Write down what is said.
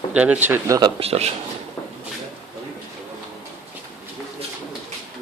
Demir çelikler katmışlar.